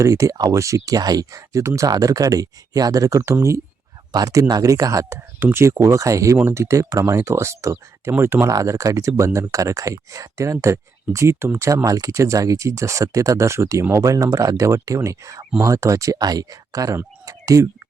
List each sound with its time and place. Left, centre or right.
0.0 s speech: right
0.9 s speech: right
8.4 s speech: right
17.2 s a sound: right